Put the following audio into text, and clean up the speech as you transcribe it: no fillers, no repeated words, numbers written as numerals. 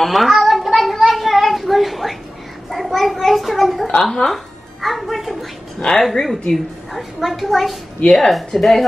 Mama. Uh-huh. I agree with you. Yeah, today.